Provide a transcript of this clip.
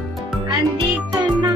Andito na.